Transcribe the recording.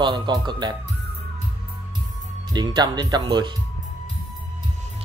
Con cực đẹp, điện 100 đến 110.